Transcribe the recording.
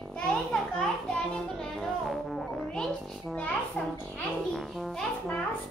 That is a card, that is banana, orange, that's some candy, that's mouse.